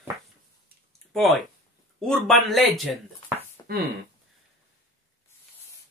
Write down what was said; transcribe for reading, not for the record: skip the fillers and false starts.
Poi, Urban Legend.